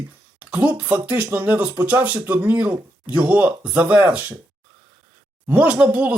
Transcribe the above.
Клуб, фактично не розпочавши турніру, його завершив. Можна було